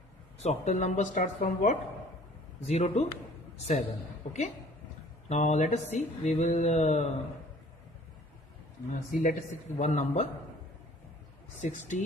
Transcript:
So octal number starts from what? 0 to 7. Okay. Now let us see. We will see. Let us see one number, 60.